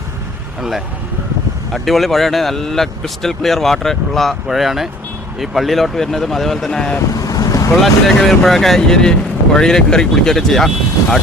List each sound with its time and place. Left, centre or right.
1.7 s speech: centre
7.1 s boat: left
7.8 s speech: centre